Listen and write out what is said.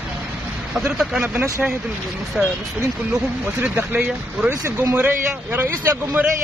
حضرتك أنا بنشاهد المسؤولين كلهم، وزير الداخلية ورئيس الجمهورية، يا رئيس يا الجمهورية.